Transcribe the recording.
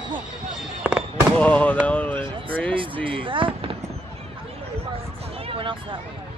Whoa, that one went crazy. That went off that one.